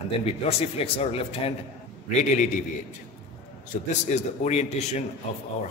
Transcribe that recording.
And then we dorsiflex our left hand, radially deviate. So this is the orientation of our